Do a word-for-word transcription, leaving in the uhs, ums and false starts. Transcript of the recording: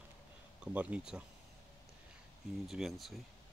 Komarnica i nic więcej.